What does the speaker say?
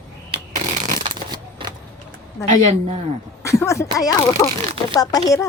Ayan na. Ayaw. Nagpapahirap.